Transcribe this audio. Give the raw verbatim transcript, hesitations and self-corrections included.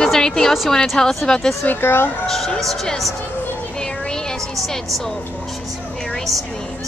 Is there anything else you want to tell us about this sweet girl? She's just very, as you said, soulful. She's very sweet.